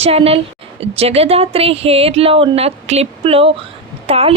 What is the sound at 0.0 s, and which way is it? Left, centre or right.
Speech, right.